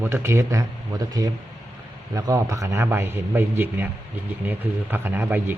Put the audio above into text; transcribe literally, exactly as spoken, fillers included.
Watercress นะฮะ watercress แล้วก็ผักคะน้าใบเห็นใบหยิกเนี่ยหยิกๆเนี่ยคือผักคะน้าใบหยิก